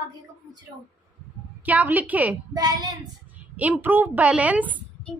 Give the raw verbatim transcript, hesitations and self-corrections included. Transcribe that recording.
आगे का पूछ रहा हूँ। क्या लिखे? Balance. Improve balance.